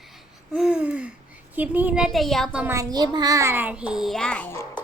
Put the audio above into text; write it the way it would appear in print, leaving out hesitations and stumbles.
คลิปนี้น่าจะยาวประมาณ 25 นาทีได้อะ